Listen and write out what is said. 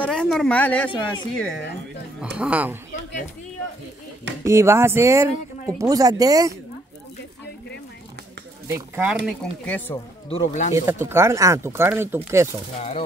Pero es normal eso, así, ¿ve? Ajá. Y vas a hacer pupusas de... De carne con queso, duro blando. Esta es tu carne, ah, tu carne y tu queso. Claro.